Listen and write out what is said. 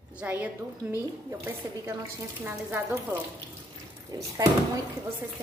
Já ia dormir e eu percebi que eu não tinha finalizado o vlog. Eu espero muito que vocês tenham